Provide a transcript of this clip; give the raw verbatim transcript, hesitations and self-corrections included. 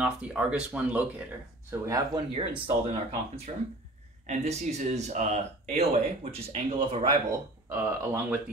Off the Argus one locator. So we have one here installed in our conference room, and this uses uh, A O A, which is angle of arrival, uh, along with the